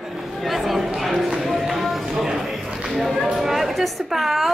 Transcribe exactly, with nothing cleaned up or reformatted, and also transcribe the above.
Right, we're just about.